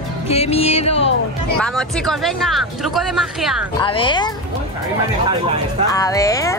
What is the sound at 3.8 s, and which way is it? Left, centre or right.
Speech, centre.